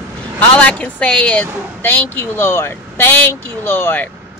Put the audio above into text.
All I can say is thank you, Lord. Thank you, Lord.